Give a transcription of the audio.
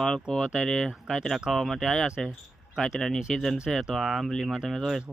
બાળકો અત્યારે કાતરા ખાવા માટે આવ્યા છે. કાતરાની સિઝન છે, તો આ આંબલીમાં તમે જોઈ શકો.